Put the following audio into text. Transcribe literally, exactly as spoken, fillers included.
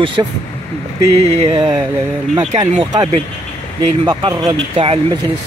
يوسف بالمكان المقابل للمقر نتاع المجلس.